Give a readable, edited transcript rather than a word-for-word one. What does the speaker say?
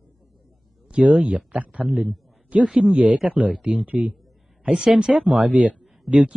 Chớ dập tắt thánh linh, chớ khinh dễ các lời tiên tri. Hãy xem xét mọi việc, điều